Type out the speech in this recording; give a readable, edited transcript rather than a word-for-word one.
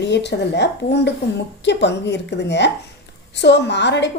வெளியேற்றதில் பூண்டுக்கு முக்கிய பங்கு இருக்குதுங்க. ஸோ மாரடைப்பு